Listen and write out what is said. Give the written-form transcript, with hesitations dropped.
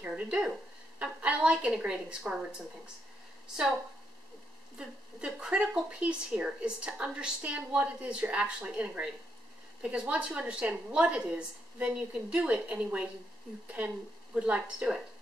Care to do. I like integrating square roots and things. So the critical piece here is to understand what it is you're actually integrating. Because once you understand what it is, then you can do it any way you would like to do it.